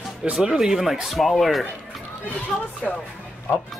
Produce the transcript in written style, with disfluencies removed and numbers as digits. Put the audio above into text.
There's literally even like smaller. There's a telescope. Up.